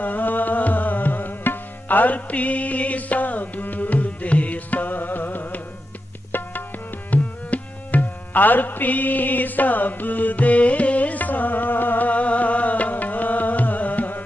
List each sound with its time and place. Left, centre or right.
0.0 s music: left
6.3 s tabla: left
7.1 s tabla: left